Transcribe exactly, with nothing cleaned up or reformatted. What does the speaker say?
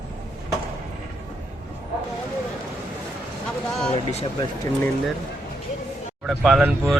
હવે ડીસા બસ સ્ટેન્ડની અંદર આપણે પાલનપુર.